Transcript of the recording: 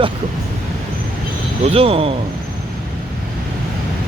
요즘은.